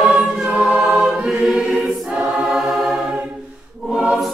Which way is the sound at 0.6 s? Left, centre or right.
Centre.